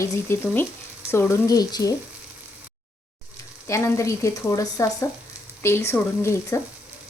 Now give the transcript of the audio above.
इथे तुम्ही सोडून घ्यायची आहे. त्यानंतर इथे थोडंसं असं तेल सोडून घ्यायचं.